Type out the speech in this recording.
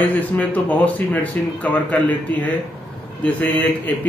इसमें तो बहुत सी मेडिसिन कवर कर लेती है, जैसे एक।